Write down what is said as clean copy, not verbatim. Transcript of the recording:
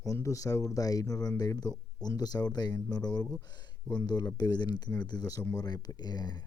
1500ರಿಂದ ಹಿಡಿದು 1800ರವರೆಗೂ ಒಂದು ಲಭ್ಯವಿದೆ ಅಂತ ಹೇಳ್ತಿದ್ದಾರೆ ಸೋಮವಾರ.